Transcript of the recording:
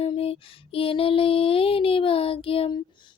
ఎనలేని భాగ్యం.